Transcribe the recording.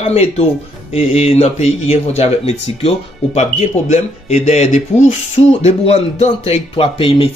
Mete w nan peyi ki gen fwontyè avèk Meksik yo, ou pap gen pwoblèm. E dayè depi w anndan teritwa peyi.